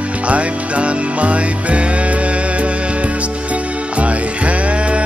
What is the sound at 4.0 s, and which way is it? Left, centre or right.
Music, right.